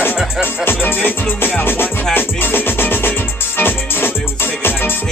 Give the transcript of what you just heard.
They flew me out one time to meet with NBC, and you know they was taking like.